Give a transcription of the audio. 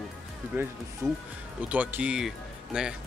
Rio Grande do Sul. Eu tô aqui, né,